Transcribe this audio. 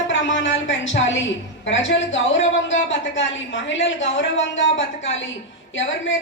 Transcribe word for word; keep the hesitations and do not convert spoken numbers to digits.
ప్రమాణాలు పెంచాలి, ప్రజలు గౌరవంగా బతకాలి, మహిళలు గౌరవంగా బతకాలి. ఎవరి మీద?